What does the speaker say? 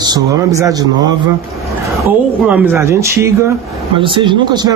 É uma amizade nova ou uma amizade antiga, mas vocês nunca tiveram.